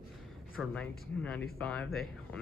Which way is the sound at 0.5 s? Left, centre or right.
Centre.